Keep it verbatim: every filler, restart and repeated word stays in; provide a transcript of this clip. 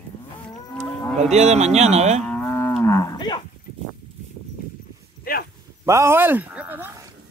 Para el día de mañana, ¿ves? Va, Joel.